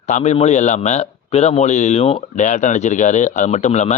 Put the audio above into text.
தமிழ் மொழி இல்லாமல் பிற மொழியிலும் டேரக்டாக நடிச்சிருக்காரு. அது மட்டும் இல்லாமல்.